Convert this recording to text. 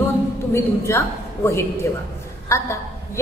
तुम्ही तुमच्या वहीत ठेवा. आता.